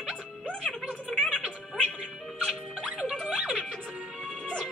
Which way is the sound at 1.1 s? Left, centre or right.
Centre.